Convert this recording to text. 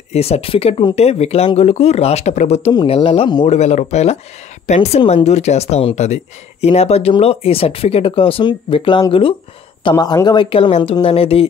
ఈ సర్టిఫికేట్ ఉంటే వికలాంగులకు రాష్ట్ర ప్రభుత్వం నెల నెల 3000 రూపాయల పెన్షన్ మంజూరు చేస్తూ ఉంటుంది. ఈ నేపథ్యంలో ఈ సర్టిఫికేట్ కోసం వికలాంగులు తమ అంగవైకల్యం ఎంత ఉందనేది